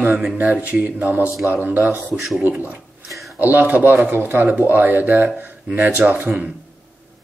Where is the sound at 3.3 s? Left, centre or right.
Right.